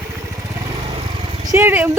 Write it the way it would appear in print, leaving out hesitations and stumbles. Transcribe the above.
Shirdi.